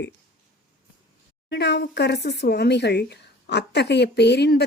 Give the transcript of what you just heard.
திருநாவுக்கரசு சுவாமிகள் அத்தகைய பேரின்ப.